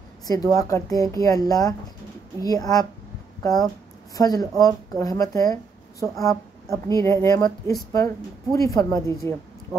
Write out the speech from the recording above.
से दुआ करते हैं कि अल्लाह ये आपका फ़ज़ल और रहमत है, सो आप अपनी रहमत इस पर पूरी फरमा दीजिए।